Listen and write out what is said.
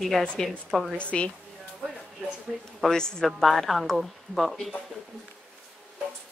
You guys can probably see. Probably this is a bad angle, but.